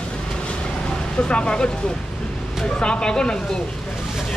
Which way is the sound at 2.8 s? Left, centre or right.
Left.